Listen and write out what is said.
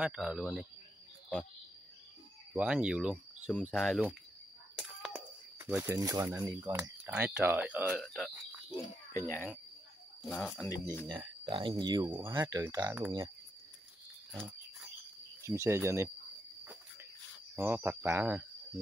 Trời luôn đi. Coi. Quá nhiều luôn, xum sai luôn. Qua cho anh coi, anh em coi này, trái trời ơi trời, cái nhãn. Đó, anh em nhìn nha, trái nhiều quá trời trái luôn nha. Đó. Xum xe cho anh em. Đó, thật tả ha.